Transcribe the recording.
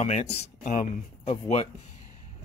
Comments of what.